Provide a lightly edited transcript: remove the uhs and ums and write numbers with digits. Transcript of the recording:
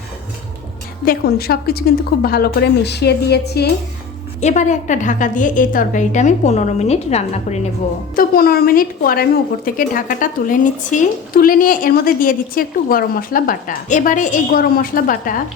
দেখুন, সব কিছু কিন্তু খুব ভালো করে মিশিয়ে দিয়েছি। এবারে একটা ঢাকা দিয়ে এই তরকারিটা আমি 15 মিনিট রান্না করে নেব। তো 15 মিনিট পর আমি উপর থেকে ঢাকাটা তুলে নিচ্ছি। তুলে নিয়ে এর মধ্যে দিয়ে দিচ্ছি একটু গরম মশলা বাটা। এবারে এই গরম মশলা বাটা